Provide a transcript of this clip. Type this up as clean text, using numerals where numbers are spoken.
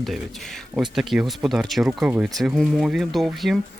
Ось такі господарчі рукавиці гумові довгі.